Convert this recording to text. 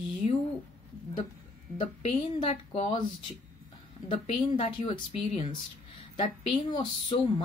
The pain that you experienced, that pain was so much.